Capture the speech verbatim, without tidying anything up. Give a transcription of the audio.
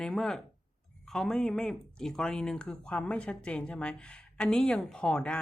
ในเมื่อ เขาไม่ไม่อีกกรณีหนึ่งคือความไม่ชัดเจนใช่ไหม อันนี้ยังพอได้